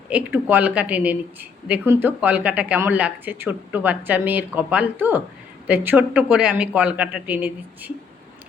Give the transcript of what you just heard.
একটু কলকা টেনে নিচ্ছি। দেখুন তো কলকাটা কেমন লাগছে, ছোট্ট বাচ্চা মেয়ের কপাল তো, তাই ছোট্ট করে আমি কলকাটা টেনে দিচ্ছি।